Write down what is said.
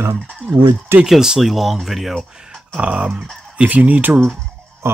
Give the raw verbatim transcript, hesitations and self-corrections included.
A ridiculously long video. Um, if you need to